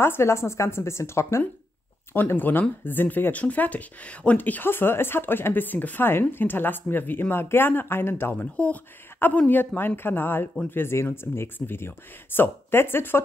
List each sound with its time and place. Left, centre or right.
0.0 s speech: left
2.3 s speech: left
8.5 s speech: left
9.5 s speech: left